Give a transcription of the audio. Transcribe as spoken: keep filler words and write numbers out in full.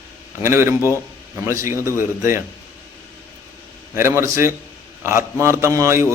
അങ്ങനെ വരുമ്പോൾ നമ്മൾ ചെയ്യുന്നത് വെറുതെയാണ്. നേരെ മറിച്ച് ആത്മാർത്ഥമായി.